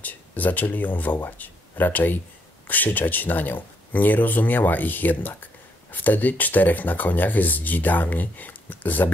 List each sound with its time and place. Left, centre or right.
0.0 s speech: left